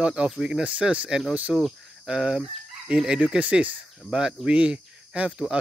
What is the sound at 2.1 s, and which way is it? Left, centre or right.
Speech, centre.